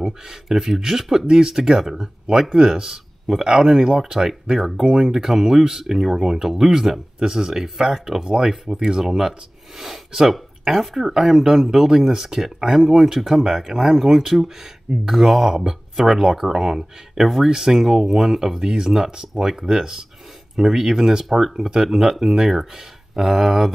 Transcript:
That if you just put these together like this, without any Loctite, they are going to come loose and you are going to lose them. This is a fact of life with these little nuts. So after I am done building this kit, I am going to come back and I am going to gob threadlocker on every single one of these nuts like this. Maybe even this part with that nut in there.